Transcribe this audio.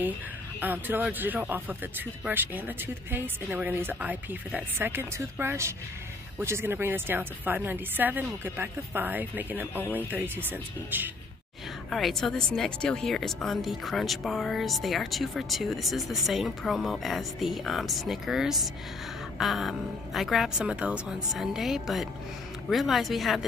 $2 digital off of the toothbrush and the toothpaste, and then we're gonna use the IP for that second toothbrush, which is gonna bring this down to $5.97. We'll get back to $5, making them only 32 cents each. All right, so this next deal here is on the Crunch Bars. They are 2 for 2. This is the same promo as the Snickers. I grabbed some of those on Sunday, but realized we have